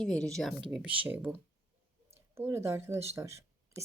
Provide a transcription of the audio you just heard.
Vereceğim gibi bir şey bu. Bu arada arkadaşlar.